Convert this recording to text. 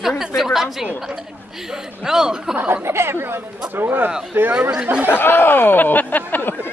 You're his favorite uncle. No. Everyone. So what? They already. Oh!